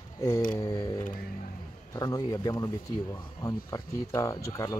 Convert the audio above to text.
Però noi abbiamo un obiettivo, ogni partita giocarla.